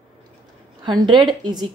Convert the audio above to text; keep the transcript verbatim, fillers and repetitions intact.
Hundred is.